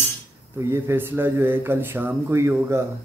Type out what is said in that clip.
तो ये फ़ैसला जो है कल शाम को ही होगा।